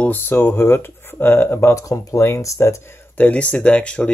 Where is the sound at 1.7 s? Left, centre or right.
Left.